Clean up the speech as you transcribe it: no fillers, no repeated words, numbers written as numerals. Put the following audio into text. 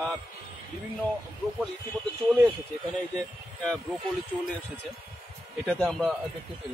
বিভিন্ন ব্রোকলি ইতিমধ্যে চলে এসেছে। এখানে এই যে ব্রোকলি চলে এসেছে, এটাতে আমরা দেখতে পেলাম।